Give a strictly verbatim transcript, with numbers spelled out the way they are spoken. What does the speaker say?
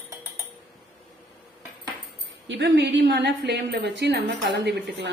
இப்போ மீடியமான ஃப்ளேம்ல வச்சு நம்ம கலந்து விட்டுக்கலாம்.